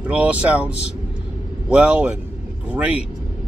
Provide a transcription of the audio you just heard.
It all sounds well and great.